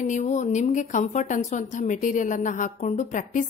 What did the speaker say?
ನೀವು ನಿಮ್ಗೆ comfort ಅನ್ಸುವಂತಹ material ಅನ್ನ ಹಾಕೊಂಡು ಪ್ರಾಕ್ಟೀಸ್.